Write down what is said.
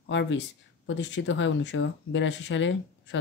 Orbis প্রতিষ্ঠিত হয় 1982 সালে।